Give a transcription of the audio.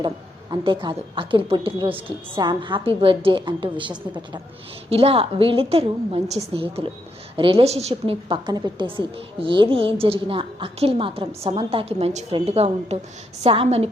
అంతేకాదు, అఖిల్ పుట్టినరోజుకి Sam happy birthday అంటూ విషెస్ని పెట్టడం. ఇలా వీళ్ళిద్దరూ మంచి స్నేహితులు. రిలేషన్షిప్ని పక్కన పెట్టేసి ఏది ఏం జరిగినా అఖిల్ మాత్రం సమంతకి మంచి ఫ్రెండ్గా ఉంటూ శామ్ అని.